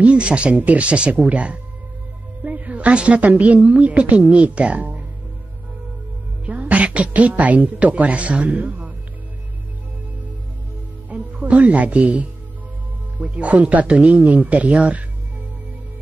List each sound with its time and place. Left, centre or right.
0.0 s a woman's voice: centre
6.4 s a woman's voice: centre
11.1 s music: centre
13.2 s speech: right